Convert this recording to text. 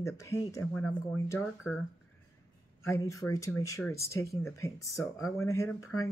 The paint, and when I'm going darker, I need for it to make sure it's taking the paint. So I went ahead and primed.